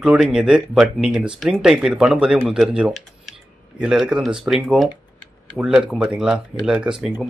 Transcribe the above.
Including இது. But நீங்கள் இந்த ஸ்ப்ரிங் டைப் இது பண்ணும்போதே உங்களுக்கு தெரிஞ்சிடும். இதில் இருக்கிற இந்த ஸ்ப்ரிங்கும் உள்ளே இருக்கும் பார்த்தீங்களா, இதில் இருக்கிற ஸ்ப்ரிங்கும்.